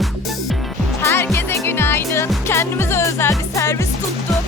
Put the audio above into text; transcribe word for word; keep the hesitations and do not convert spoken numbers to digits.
Herkese günaydın. Kendimize özel bir servis tuttuk.